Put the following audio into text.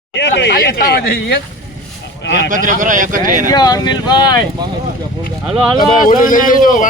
31 કરો, 31. અનિલભાઈ, હાલો હાલો. ઓલી લઈ લેજો.